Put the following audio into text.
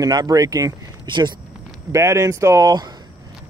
They're not breaking. It's just bad install.